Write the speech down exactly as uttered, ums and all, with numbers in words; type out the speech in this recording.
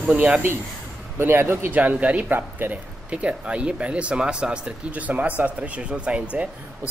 बुनियादी बुनियादों की जानकारी प्राप्त करें। ठीक है, आइए पहले समाजशास्त्र की, जो समाजशास्त्र है, सोशल साइंस है, उस।